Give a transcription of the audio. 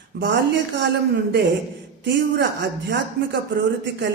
బాల్యకాలం నుండే తీవ్ర ఆధ్యాత్మిక ప్రవృత్తి.